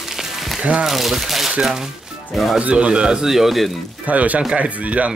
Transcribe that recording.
看我的开箱，还是有点，它有像盖子一样。